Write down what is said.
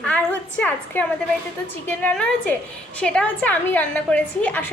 আর হচ্ছে আজকে আমাদের বাড়িতে তো চিকেন রান্না হয়েছে, সেটা হচ্ছে আমি রান্না করেছি। আসলে।